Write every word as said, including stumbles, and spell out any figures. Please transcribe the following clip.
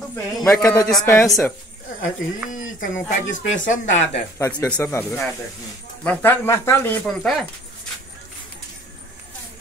Como é que é da dispensa? Eita, não tá dispensando nada. Tá dispensando nada, né? Nada. Mas tá, mas tá limpo, não tá?